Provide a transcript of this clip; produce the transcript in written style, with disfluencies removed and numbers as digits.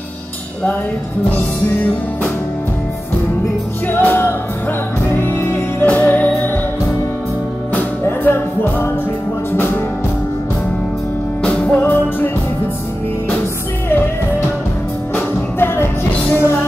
Lying close to you, feeling your heart beating, and I'm wondering what you do, wondering if it's me you see. Then I kiss your eyes.